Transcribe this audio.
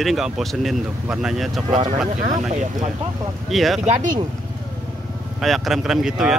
Jadi nggak bosenin tuh, warnanya coklat-coklat gimana ya? Gitu. Bukan coklat. Iya. Putih gading. Kayak krem-krem gitu ya.